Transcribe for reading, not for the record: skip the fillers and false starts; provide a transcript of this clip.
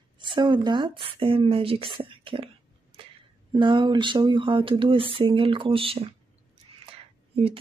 So that's a magic circle. Now I will show you how to do a single crochet. You